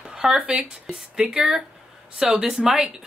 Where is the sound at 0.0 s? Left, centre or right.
Centre.